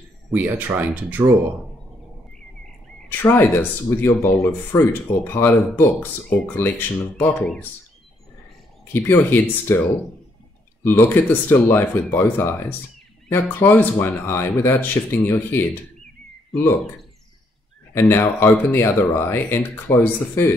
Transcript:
we are trying to draw. Try this with your bowl of fruit or pile of books or collection of bottles. Keep your head still. Look at the still life with both eyes. Now close one eye without shifting your head. Look. And now open the other eye and close the first.